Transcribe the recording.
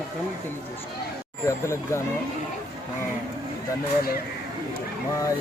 తెలియజేసుకుంటున్నాను. పెద్దలకు గాను ధన్యవాదాలు. మా.